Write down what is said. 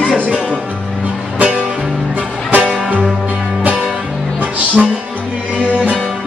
Dice así, compadre. Sonríe.